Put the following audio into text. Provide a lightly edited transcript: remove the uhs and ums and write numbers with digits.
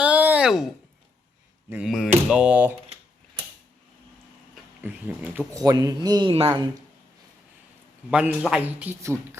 ว10,000 โล อื้อหือทุกคนนี่มัน บรรลัยที่สุด